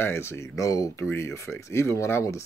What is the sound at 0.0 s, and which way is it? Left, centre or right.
Speech, centre.